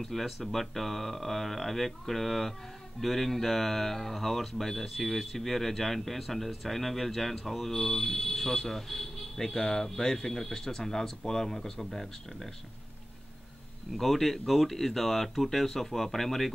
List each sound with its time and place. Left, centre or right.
0.0 s speech: centre
9.4 s speech: centre
13.9 s speech: centre